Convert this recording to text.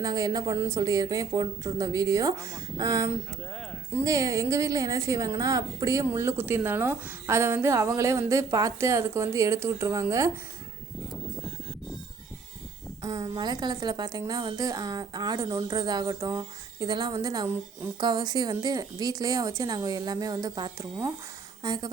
நாங்கள் என்ன பண்ணணும்னு சொல்லிட்டு ஏற்கனவே போட்டிருந்தோம் வீடியோ. இங்கே எங்கள் வீட்டில் என்ன செய்வாங்கன்னா, அப்படியே முள் குத்திருந்தாலும் அதை வந்து அவங்களே வந்து பார்த்து அதுக்கு வந்து எடுத்து விட்ருவாங்க. மழை காலத்தில் பார்த்திங்கன்னா வந்து ஆடு நொண்டுறதாகட்டும், இதெல்லாம் வந்து நாங்கள் முக்கால்வாசி வந்து வீட்டிலையே வச்சு நாங்கள் எல்லாமே வந்து பார்த்துருவோம். அதுக்கப்புறம்.